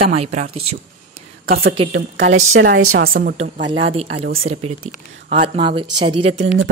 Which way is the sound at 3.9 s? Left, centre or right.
Right.